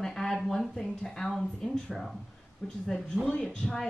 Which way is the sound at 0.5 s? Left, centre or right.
Centre.